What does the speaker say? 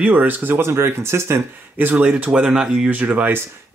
Viewers, because it wasn't very consistent, is related to whether or not you use your device.